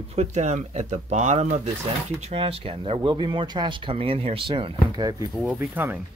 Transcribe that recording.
Put them at the bottom of this empty trash can. There will be more trash coming in here soon, okay? People will be coming.